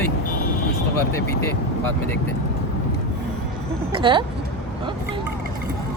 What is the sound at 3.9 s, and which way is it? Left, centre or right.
Speech, centre.